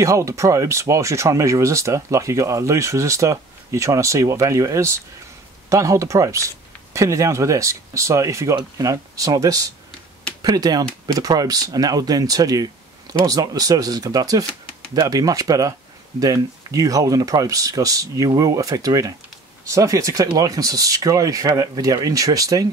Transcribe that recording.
You hold the probes whilst you're trying to measure a resistor, like you've got a loose resistor, you're trying to see what value it is. Don't hold the probes. Pin it down to a desk. So if you've got, you know, something like this, pin it down with the probes, and that will then tell you, as long as the surface isn't conductive, that'll be much better than you holding the probes, because you will affect the reading. So don't forget to click like and subscribe if you found that video interesting.